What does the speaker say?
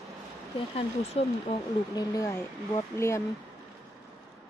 ແຕ່ທ່ານຜູ້ຊົມ ອອກລູກເລື້ອຍໆ ບວບຫຼ່ຽມ.